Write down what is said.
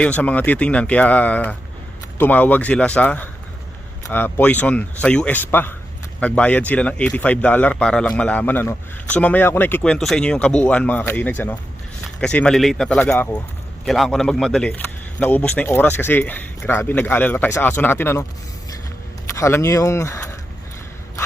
Yun sa mga titingnan, kaya tumawag sila sa poison sa US pa. Nagbayad sila ng $85 para lang malaman, ano. So mamaya ako na ikikwento sa inyo yung kabuuan, mga kainags, ano. Kasi malilate na talaga ako. Kailangan ko na magmadali. Naubos na yung oras kasi grabe, nag-aalala tayo sa aso natin, ano. Alam niyo yung